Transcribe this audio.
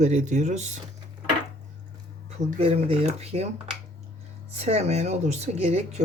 Ediyoruz. Pul biberimi de yapayım. Sevmeyen olursa gerek yok.